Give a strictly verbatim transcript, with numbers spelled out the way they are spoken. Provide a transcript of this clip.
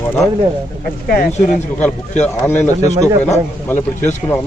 Insurance ఒకవేళ book చే- ఆన్లైన్లో చేసుకోకపోయినా మళ్ళీ ఇప్పుడు చేసుకున్న.